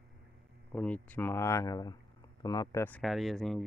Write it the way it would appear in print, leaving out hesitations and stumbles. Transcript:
Bonito demais, galera. Tô numa pescariazinha.